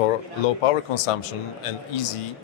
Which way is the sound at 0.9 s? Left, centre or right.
Left.